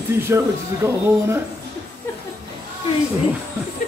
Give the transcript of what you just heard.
T-shirt which has got a hole in it. Crazy.